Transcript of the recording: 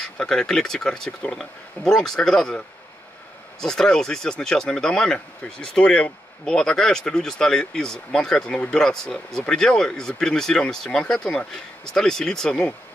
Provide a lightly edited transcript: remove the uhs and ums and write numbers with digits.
Такая эклектика архитектурная. Бронкс когда-то застраивался, естественно, частными домами. То есть история была такая, что люди стали из Манхэттена выбираться за пределы, из-за перенаселенности Манхэттена, и стали селиться, ну,